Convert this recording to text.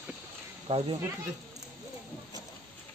Kai di.